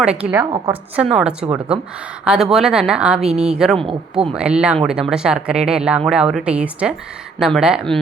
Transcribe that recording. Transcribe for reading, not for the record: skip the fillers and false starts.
ഉടയ്ക്കില്ല, കുറച്ചൊന്ന് ഉടച്ചു കൊടുക്കും. അതുപോലെ തന്നെ ആ വിനീഗറും ഉപ്പും എല്ലാം കൂടി നമ്മുടെ ശർക്കരയുടെ എല്ലാം കൂടി ആ ഒരു ടേസ്റ്റ് നമ്മുടെ